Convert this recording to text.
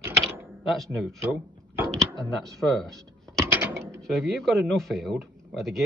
That's neutral and that's first. So if you've got a Nuffield where the gear